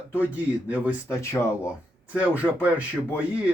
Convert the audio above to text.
Тоді не вистачало. Це вже перші бої.